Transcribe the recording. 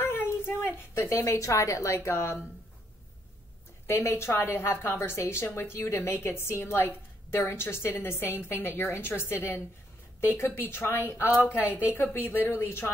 How you doing? But they may try to like, they may try to have conversation with you to make it seem like they're interested in the same thing that you're interested in. They could be trying, oh, okay, they could be literally trying.